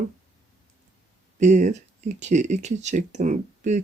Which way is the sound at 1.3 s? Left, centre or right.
Right.